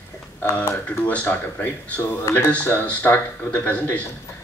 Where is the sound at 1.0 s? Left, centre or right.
Centre.